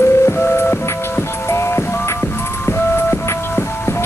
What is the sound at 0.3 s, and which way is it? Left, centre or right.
Music, left.